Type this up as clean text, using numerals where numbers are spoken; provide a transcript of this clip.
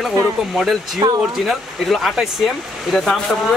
ওরকম model Jio original. এটা হলো 28 cm, এটা দামটা পড়বে।